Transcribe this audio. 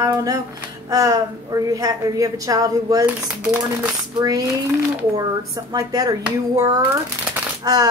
I don't know. Or you have a child who was born in the spring or something like that, or you were.